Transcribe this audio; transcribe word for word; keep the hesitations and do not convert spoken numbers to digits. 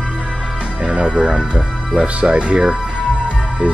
And over on the left side here is